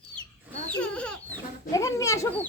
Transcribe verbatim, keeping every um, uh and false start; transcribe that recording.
এখানে নিয়ে আসো।